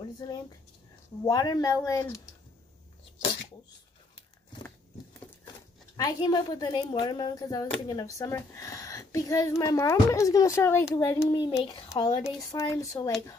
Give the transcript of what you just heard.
What is the name? Watermelon Sparkles. I came up with the name Watermelon because I was thinking of summer. Because my mom is going to start like letting me make holiday slime. So like